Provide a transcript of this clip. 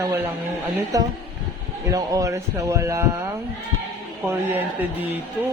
Walang ano to? Ilang oras na walang kuryente dito.